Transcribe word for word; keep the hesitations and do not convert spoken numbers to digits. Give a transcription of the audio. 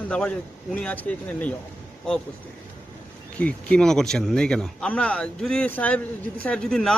দেওয়ার, উনি আজকে এখানে নেই, অনুপস্থিত। কি কি মনে করছেন, নেই কেন? আমরা যদি সাহেব যদি সাহেব যদি না।